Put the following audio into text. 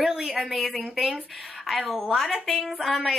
Really amazing things. I have a lot of things on my